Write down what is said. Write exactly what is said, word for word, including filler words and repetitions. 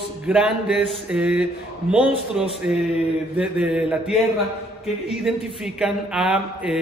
Grandes eh, monstruos eh, de, de la tierra que identifican a... Eh,